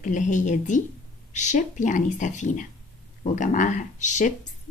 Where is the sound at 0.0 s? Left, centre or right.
Left.